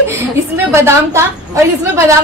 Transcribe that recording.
इसमें बादाम था और इसमें बादाम।